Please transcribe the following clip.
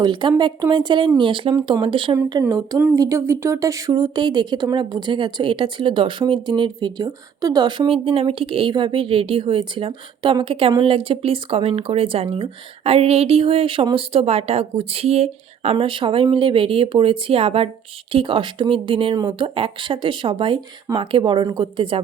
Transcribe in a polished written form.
Welcome back to my channel. নিয়ে আসলাম তোমাদের সামনে একটা নতুন ভিডিও। ভিডিওটা শুরুতেই দেখে তোমরা বুঝে গেছো এটা ছিল দশমীর দিনের ভিডিও। তো দশমীর দিন আমি ঠিক এইভাবেই রেডি হয়েছিলাম। তো আমাকে কেমন লাগছে প্লিজ কমেন্ট করে জানিও। আর রেডি হয়ে সমস্ত বাটা গুছিয়ে আমরা সবাই মিলে বেরিয়ে পড়েছি আবার ঠিক অষ্টমীর দিনের মতো একসাথে সবাই মাকে বরণ করতে যাব।